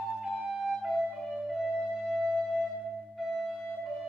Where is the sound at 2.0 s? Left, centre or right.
Centre.